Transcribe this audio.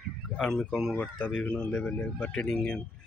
Army কর্মকর্তা বিভিন্ন লেভেলে বা ট্রেনিংয়ে।